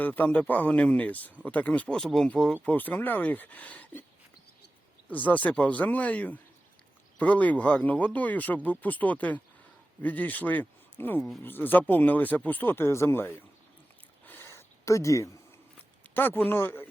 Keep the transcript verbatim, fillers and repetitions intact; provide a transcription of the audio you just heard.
Там, де пагони, вниз. Отаким способом повстромляв їх, засипав землею, пролив гарно водою, щоб пустоти відійшли, ну, заповнилися пустоти землею. Тоді так воно.